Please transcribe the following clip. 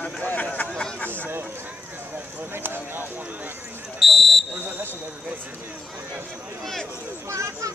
That shit every day.